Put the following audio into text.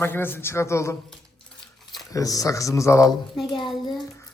Makinesini çıkart oğlum. Evet, sakızımızı alalım. Ne geldi?